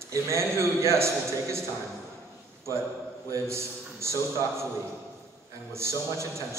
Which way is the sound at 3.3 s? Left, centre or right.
Right.